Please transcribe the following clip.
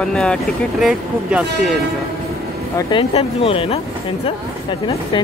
पण ticket rate खूप जास्ती आहे यांचं. 10 टाइम्स मोर आहे ना यांचं काशीनाथ? 10.